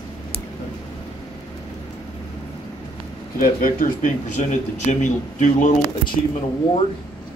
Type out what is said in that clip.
Cadet Victor is being presented the Jimmy Doolittle Achievement Award.